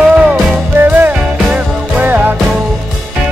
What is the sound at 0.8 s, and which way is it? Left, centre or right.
Music, centre.